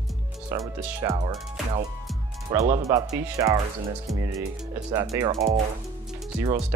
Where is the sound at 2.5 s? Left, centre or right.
Centre.